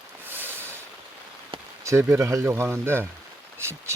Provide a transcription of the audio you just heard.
재배를 하려고 하는데 쉽지.